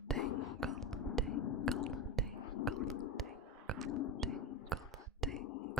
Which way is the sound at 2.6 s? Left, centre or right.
Left.